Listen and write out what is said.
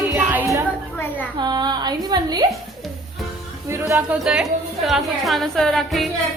आईला. हा, आईने बांधली. विरू दाखवतोय. तर असं छान असं राखी.